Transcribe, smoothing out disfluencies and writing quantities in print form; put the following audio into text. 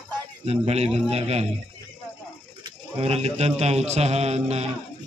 ನನ್ನ ಬಳಿ ಬಂದಾಗ ಅವರಲ್ಲಿದ್ದಂಥ ಉತ್ಸಾಹವನ್ನು.